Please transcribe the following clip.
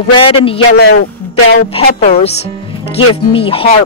Red and yellow bell peppers give me heart.